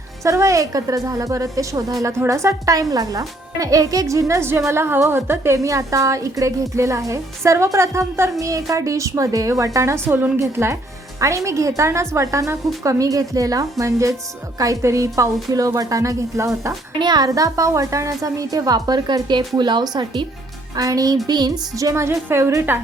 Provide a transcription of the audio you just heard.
सर्व एकत्र झालं, परत ते शोधायला थोडासा टाईम लागला. पण एक एक जिन्नस जे मला हवं होतं ते मी आता इकडे घेतलेलं आहे. सर्वप्रथम तर मी एका डिशमध्ये वाटाणा सोलून घेतला आहे आणि मी घेतानाच वाटाणा खूप कमी घेतलेला, म्हणजेच काहीतरी पाव किलो वाटाणा घेतला होता आणि अर्धा पाव वाटाण्याचा मी इथे वापर करते पुलावसाठी. आणि बीन्स जे माझे फेवरेट आहे.